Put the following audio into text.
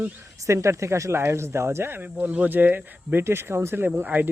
Centre থেকে আসলে IELTS দেওয়া যায়। আমি বলবো যে ব্রিটিশ কাউন্সিল এবং আইডি।